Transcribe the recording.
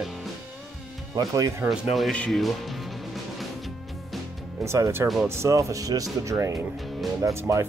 Luckily, there is no issue inside the turbo itself. It's just the drain, and that's my